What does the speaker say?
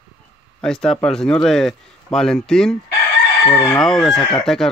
Ahí está para el señor de Valentín Coronado de Zacatecas.